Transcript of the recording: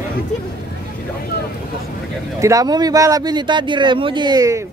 Tidak mau mi balap ini tadi, re, mau ji.